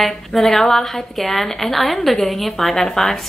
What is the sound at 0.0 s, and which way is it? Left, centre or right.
A woman's voice, centre.